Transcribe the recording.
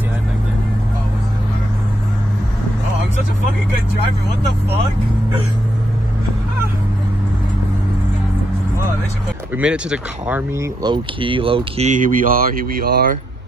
Oh, I'm such a fucking good driver. What the fuck? We made it to the car meet. Low key, low key. Here we are, here we are.